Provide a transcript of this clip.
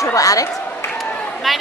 Turbo Addict. My